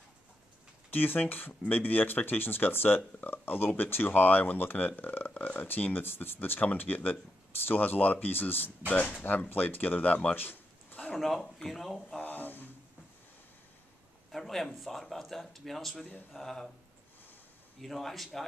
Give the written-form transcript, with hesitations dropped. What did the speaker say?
Do you think maybe the expectations got set a little bit too high when looking at a team that's coming to get that still has a lot of pieces that haven't played together that much? I don't know. You know, I really haven't thought about that, to be honest with you. You know, I